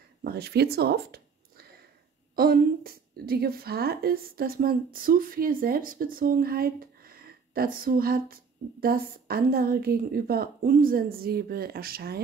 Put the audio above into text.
Mache ich viel zu oft. Und die Gefahr ist, dass man zu viel Selbstbezogenheit dazu hat, dass andere gegenüber unsensibel erscheinen.